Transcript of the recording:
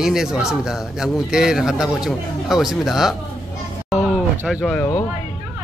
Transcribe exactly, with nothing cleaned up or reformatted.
인에서 왔습니다. 양궁 대회를 한다고 지금 하고 있습니다. 오, 잘 좋아요.